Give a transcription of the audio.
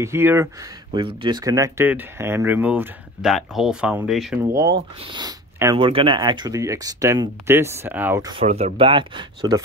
Here we've disconnected and removed that whole foundation wall, and we're gonna actually extend this out further back so the